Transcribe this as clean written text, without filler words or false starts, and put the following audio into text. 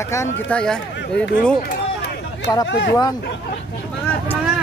Kan kita ya dari dulu para pejuang.